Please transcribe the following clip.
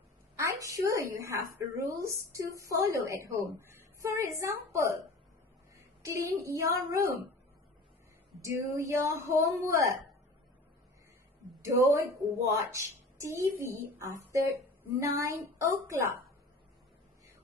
I'm sure you have rules to follow at home. For example, clean your room, do your homework, don't watch TV after 9 o'clock.